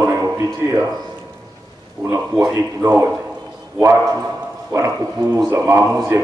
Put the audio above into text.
Unayopitia unakuwa ignored, watu wanakupuuza maamuzi ya.